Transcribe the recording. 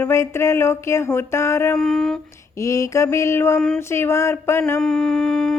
సర్వైత్రలోక్యహుతారం ఏకబిల్వం శివార్పణం.